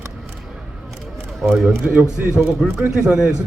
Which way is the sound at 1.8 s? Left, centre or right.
Right.